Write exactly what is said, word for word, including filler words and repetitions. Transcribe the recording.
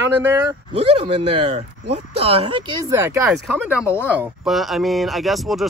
In there? Look at them in there. What the heck is that? Guys, comment down below. But I mean, I guess we'll just